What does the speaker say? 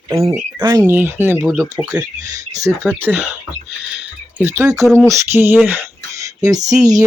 А ні, не буду поки сипати. І в той кормушці є, і в цій є.